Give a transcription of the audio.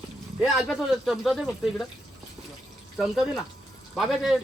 हे अल्प्या, तो चमचा दे फक्त इकडं, चमचा दे ना बाबा ते.